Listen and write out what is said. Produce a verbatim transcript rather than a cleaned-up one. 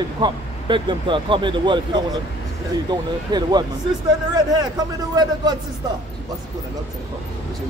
You can't beg them to come hear the word if you don't want to. If you don't want to hear the word, man. Sister in the red hair, come in the word of God, sister. She must put a lot to the.